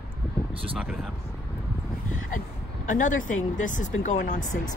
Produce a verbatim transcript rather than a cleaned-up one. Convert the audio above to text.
It's just not gonna happen. And another thing, this has been going on since